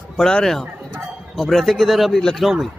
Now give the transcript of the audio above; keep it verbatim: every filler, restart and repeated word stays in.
पढ़ा रहे हैं आप। आप रहते किधर अभी? लखनऊ में?